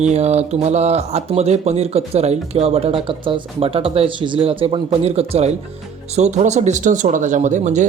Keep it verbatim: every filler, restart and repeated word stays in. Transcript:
तुम्हाला आतमध्ये पनीर कच्चं राहील किंवा बटाटा कच्चा, बटाटा तर शिजलेलाच आहे पण पनीर कच्चं राहील. सो थोडासा डिस्टन्स सोडा त्याच्यामध्ये, म्हणजे.